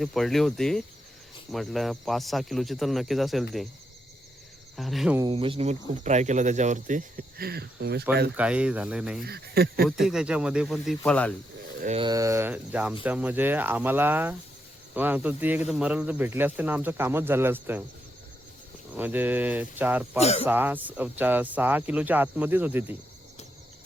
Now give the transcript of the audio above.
पडली होती. म्हटलं 5-6 किलोची तर नक्कीच असेल ती. अरे, उमेशने पण खूप ट्राय केला त्याच्यावरती. उमेश काय पण काही झालं नाही. होती त्याच्यामध्ये, पण ती पळाली. आमच्या म्हणजे आम्हाला तुम्हाला सांगतो, ती एकदम मरल तर भेटली असते ना, आमचं कामच झालं असतं. म्हणजे 4, 5, 6, 6 किलोच्या आतमध्येच होती ती.